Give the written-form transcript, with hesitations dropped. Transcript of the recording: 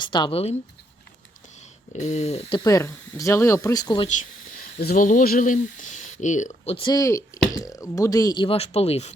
Ставили. Тепер взяли оприскувач, зволожили. Оце буде і ваш полив.